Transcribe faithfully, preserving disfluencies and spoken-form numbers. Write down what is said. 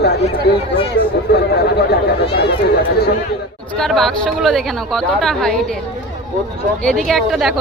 ফুচকার বাক্সগুলো দেখে নাও কতটা হাইটের। এদিকে একটা দেখো।